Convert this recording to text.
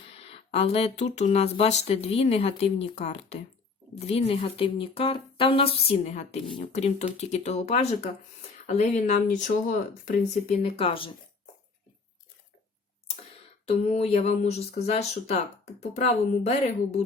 Але тут у нас, бачите, дві негативні карти. Дві негативні карти. Та у нас всі негативні, окрім того, тільки того пажика, але він нам нічого, в принципі, не каже. Тому я вам можу сказати, що так, по правому берегу.